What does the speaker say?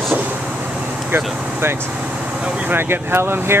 Good. So. Thanks. Can I get Helen here?